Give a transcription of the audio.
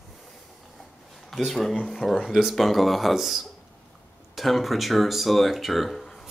This room, or this bungalow, has temperature selector.